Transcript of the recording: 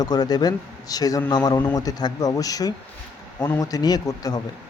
করে দেবেন, সেই জন্য আমার অনুমতি থাকবে, অবশ্যই অনুমতি নিয়ে করতে হবে।